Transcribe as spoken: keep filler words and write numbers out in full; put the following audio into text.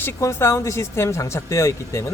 렉시콘 사운드 시스템 장착되어 있기 때문에.